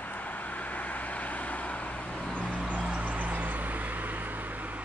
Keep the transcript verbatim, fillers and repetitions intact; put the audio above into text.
(no speech)